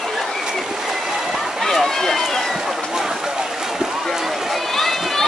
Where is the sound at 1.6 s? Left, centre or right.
Centre.